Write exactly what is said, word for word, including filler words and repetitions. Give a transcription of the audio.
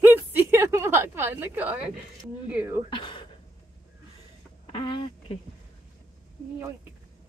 See him walk behind the car. Goo. Ah, okay. Yoink.